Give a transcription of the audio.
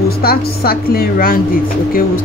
We'll start circling round it. Okay, we'll